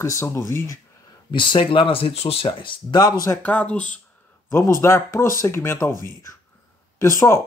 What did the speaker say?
Descrição do vídeo, me segue lá nas redes sociais. Dados os recados, vamos dar prosseguimento ao vídeo. Pessoal,